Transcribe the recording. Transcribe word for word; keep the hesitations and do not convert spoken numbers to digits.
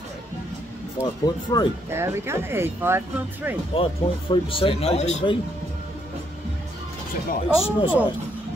Five point three. There we go, five point three. Five point three percent Is it nice? A B V. Is it nice? It smells like.